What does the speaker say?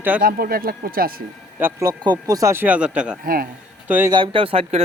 দাম পড়বে 1,85,000। 1,85,000 টাকা। হ্যাঁ। তো এই গাভিটাও সাইড করে।